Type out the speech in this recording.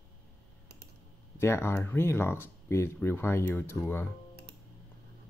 There are three locks which require you to.